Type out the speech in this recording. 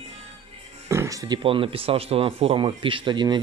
Что типа он написал, что на форумах пишут 1.1.